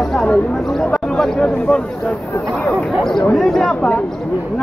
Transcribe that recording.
Sana nimezunguka, nilikuwa nikiweka mkono. Mimi hapa.